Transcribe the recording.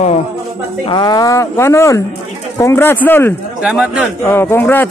Oh. Kuan, Dol. Congrats, Dol. Salamat, Dol. Oh, congrats.